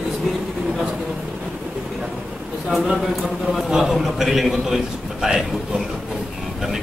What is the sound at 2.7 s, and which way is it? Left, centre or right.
A man's voice, centre.